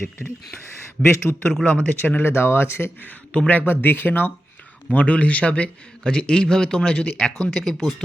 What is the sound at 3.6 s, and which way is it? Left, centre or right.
Speech, left.